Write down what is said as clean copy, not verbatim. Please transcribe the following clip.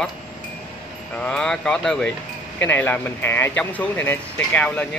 Đó, có đó vị. Cái này là mình hạ chống xuống thì nó sẽ cao lên nha.